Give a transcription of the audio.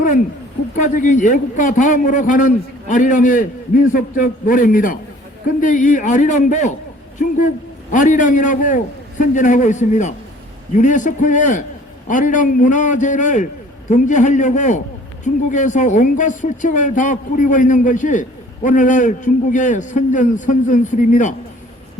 그런 국가적인 애국가 다음으로 가는 아리랑의 민속적 노래입니다. 근데 이 아리랑도 중국 아리랑이라고 선전하고 있습니다. 유네스코에 아리랑 문화재를 등재하려고 중국에서 온갖 술책을 다 꾸리고 있는 것이 오늘날 중국의 선전술입니다.